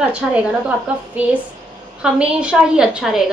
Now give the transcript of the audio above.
अच्छा रहेगा ना तो आपका फेस हमेशा ही अच्छा रहेगा।